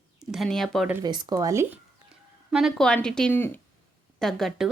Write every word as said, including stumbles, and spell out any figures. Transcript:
ధనియా powder వేసుకోవాలి. మన క్వాంటిటీని తగ్గట్టుగా.